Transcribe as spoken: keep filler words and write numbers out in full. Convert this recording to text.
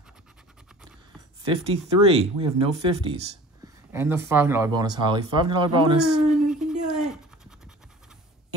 fifty-three. We have no fifties. And the five hundred dollar bonus, Holly. five hundred dollar bonus. Come on, we can do it.